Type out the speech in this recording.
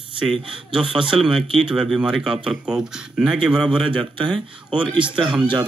से जो फसल में कीट व बीमारी का प्रकोप न के बराबर रह जाता है और इस तरह हम ज़्यादा।